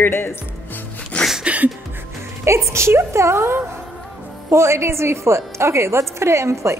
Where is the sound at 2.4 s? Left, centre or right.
Right.